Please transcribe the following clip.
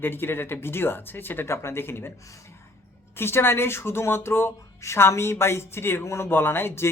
Dedicated একটা video আছে, সেটা একটু আপনারা দেখে নেবেন। খ্রিস্টান আইনে শুধুমাত্র স্বামী বা স্ত্রী এরকম কোনো বলা নাই, যে